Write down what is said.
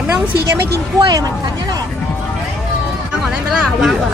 ไม่ต้องชี้แกไม่กินกล้วยเหมือนฉันนี่แหละ วางก่อนได้ไหมล่ะวางก่อน。